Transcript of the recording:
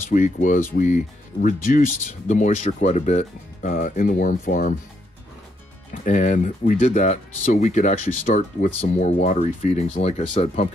Week was we reduced the moisture quite a bit in the worm farm, and we did that so we could actually start with some more watery feedings. And like I said, pumpkin